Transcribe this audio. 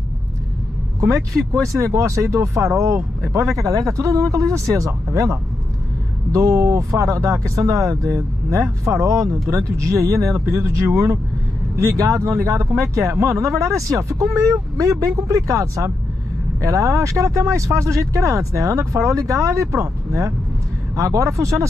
Como é que ficou esse negócio aí do farol? Pode ver que a galera tá tudo andando com a luz acesa, ó. Tá vendo, ó? Do farol, da questão né, farol durante o dia aí, né, no período diurno, ligado, não ligado, como é que é? Mano, na verdade é assim, ó, ficou meio bem complicado, sabe? Acho que era até mais fácil do jeito que era antes, né? Anda com o farol ligado e pronto, né? Agora funciona.